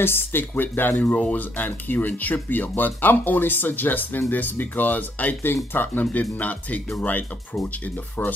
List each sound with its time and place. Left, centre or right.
0.0 s speech: left